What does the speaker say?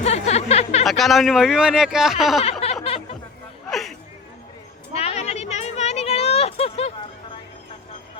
ಅಕ್ಕ, ನಾವು ನಿಮ್ಮ ಅಭಿಮಾನಿ ಅಕ್ಕ. ನಾವೆಲ್ಲ ನಿನ್ನ ಅಭಿಮಾನಿಗಳು.